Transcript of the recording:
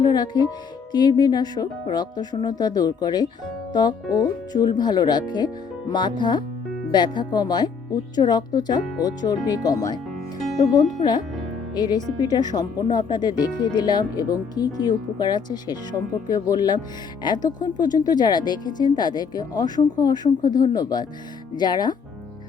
রাখে, কৃমিনাশক, রক্তশূন্যতা দূর করে, ত্বক ও চুল ভালো রাখে, মাথা ব্যথা কমায়, উচ্চ রক্তচাপ ও চর্বি কমায়। তো বন্ধুরা, এই রেসিপিটা সম্পূর্ণ আপনাদের দেখিয়ে দিলাম এবং কি কি উপকার আছে সে সম্পর্কেও বললাম। এতক্ষণ পর্যন্ত যারা দেখেছেন তাদেরকে অসংখ্য অসংখ্য ধন্যবাদ। যারা